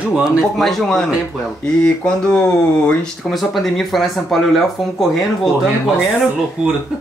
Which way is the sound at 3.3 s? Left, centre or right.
Centre.